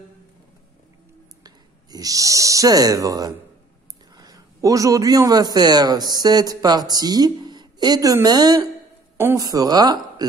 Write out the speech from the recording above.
Et chèvre. Aujourd'hui, on va faire cette partie et demain, on fera